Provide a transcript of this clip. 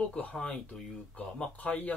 く範囲というか、まあ、買いや